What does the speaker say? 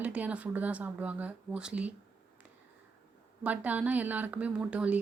குவாலிட்டியான ஃபுட்டு தான் சாப்பிடுவாங்க மோஸ்ட்லி. பட் ஆனால் எல்லாருக்குமே மூட்டு வலி.